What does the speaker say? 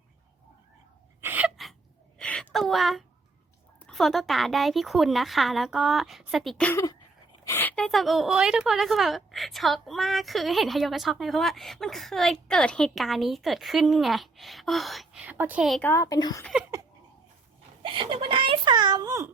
ตัว photocard ได้พี่คุณนะคะ แล้วก็สติกเกอร์ ได้จากโอ้ยทุกคนแล้วคือแบบช็อกมากคือเห็นทยงก็ช็อกเลยเพราะว่ามันเคยเกิดเหตุการณ์นี้เกิดขึ้นไงโอ้ยโอเคก็เป็น นึกว่าได้ซ้ำ